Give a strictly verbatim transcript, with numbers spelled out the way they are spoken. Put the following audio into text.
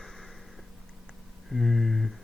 Hmm.